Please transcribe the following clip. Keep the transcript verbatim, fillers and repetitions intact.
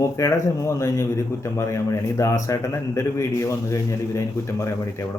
മമ്മൂക്കയുടെ സിനിമ വന്നു കഴിഞ്ഞാൽ ഇവർ കുറ്റം പറയാൻ വേണ്ടി, അല്ലെങ്കിൽ ദാസേട്ടൻ എന്റെ ഒരു വീഡിയോ വന്നു കഴിഞ്ഞാൽ ഇവരതിന് കുറ്റം പറയാൻ വേണ്ടിയിട്ട് അവിടെ.